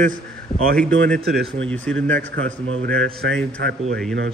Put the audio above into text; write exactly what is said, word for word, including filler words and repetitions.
This, oh, he doing it to this one. You see the next customer over there, same type of way, you know what I'm